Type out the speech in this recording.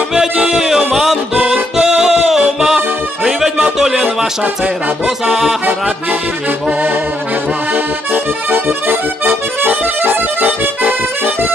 Veď mám dosť doma, veď ma to len vaša dcera do záhrady volá.